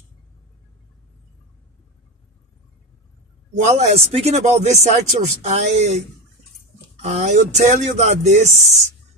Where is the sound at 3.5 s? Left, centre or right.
Right.